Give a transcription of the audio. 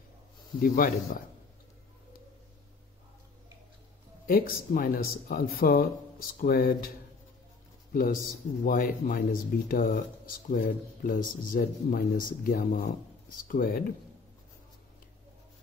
Divided by x minus alpha squared plus y minus beta squared plus z minus gamma squared.